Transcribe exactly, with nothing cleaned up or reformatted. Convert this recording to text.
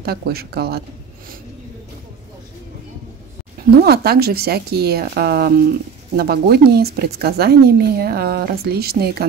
Такой шоколад. Ну, а также всякие, эм, новогодние с предсказаниями, э, различные